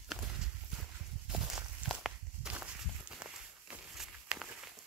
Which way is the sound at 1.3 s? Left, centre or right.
Centre.